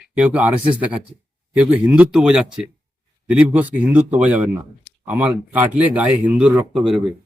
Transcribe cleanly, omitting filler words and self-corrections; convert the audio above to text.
কেউ কেউ আরএসএস দেখাচ্ছে, কেউ কেউ হিন্দুত্ব বোঝাচ্ছে। দিলীপ ঘোষকে হিন্দুত্ব বোঝাবেন না, আমার কাটলে গায়ে হিন্দুর রক্ত বেরোবে।